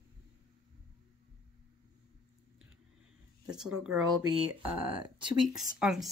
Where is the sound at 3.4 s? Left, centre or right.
Centre.